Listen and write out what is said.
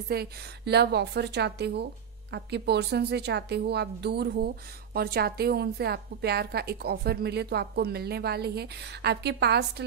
से love offer चाहते हो, आपके पर्सन से चाहते हो, आप दूर हो और चाहते हो उनसे आपको प्यार का एक ऑफर मिले, तो आपको मिलने वाली है। आपके पास्ट।